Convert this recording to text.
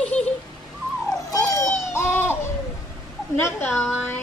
Nước rồi.